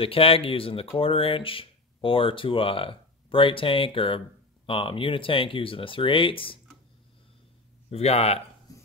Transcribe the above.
The keg using the 1/4 inch, or to a bright tank or a unitank using the 3/8. We've got